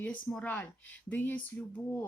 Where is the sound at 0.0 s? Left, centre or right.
Centre.